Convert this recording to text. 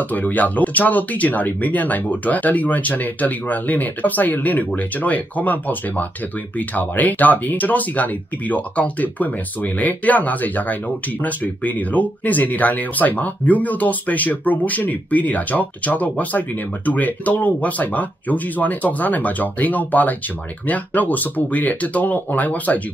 သွယ်လို့ရသလိုတခြားသောသိချင်တာတွေမေးမြန်းနိုင်ဖို့အတွက် Telegram channel, Telegram link နဲ့ website ရဲ့ link တွေကိုလည်းကျွန်တော်ရဲ့ comment box ထဲမှာထည့်သွင်းပေးထားပါတယ်။ဒါအပြင်ကျွန်တော်ဆီကနေပြီးတော့ account သစ်ဖွင့်မယ်ဆိုရင်လည်း150ရာခိုင်နှုန်းအထိ bonus တွေပေးနေသလိုနေ့စဉ်နေ့တိုင်းလည်း website မှာမျိုးမျိုးသော special promotion တွေပေးနေတာကြောင့်တခြားသော website တွေနဲ့မတူတဲ့သုံးလုံး website မှာယုံကြည်စွာနဲ့ဆော့ကစားနိုင်မှာကြောင်းသတင်းကောင်းပါးလိုက်ချင်ပါတယ်ခင်ဗျာ။ကျွန်တော်ကို support ပေးတဲ့တစ်သုံးလုံး online website ကြီး။